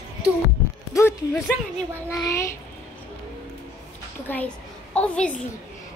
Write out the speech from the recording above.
तो बहुत मज़ा आने वाला है। तो गाइस ऑब्वियसली।